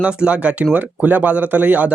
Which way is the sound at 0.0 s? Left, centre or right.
Centre.